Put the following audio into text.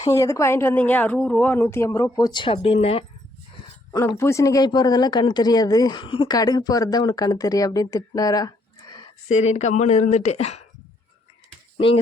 எதுக்கு வாங்கிட்டு வந்தீங்க, 60 ரூபா 150 ரூபா போச்சு அப்படின்னேன். உனக்கு பூசணிக்காய் போகிறதெல்லாம் கண்ணு தெரியாது, கடுகு போகிறது தான் உனக்கு கண்ணு தெரியும் அப்படின்னு திட்டினாரா. சரின்னு கம்முன்னு இருந்துட்டு. நீங்கள்.